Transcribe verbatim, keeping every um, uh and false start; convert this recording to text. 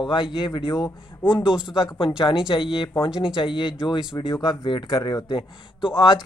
होगा। ये वीडियो उन दोस्तों तक पहुंचानी चाहिए, पहुंचनी चाहिए जो इस वीडियो का वेट कर रहे होते हैं। तो आज।